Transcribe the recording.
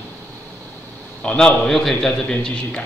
好，那我又可以在这边继续改。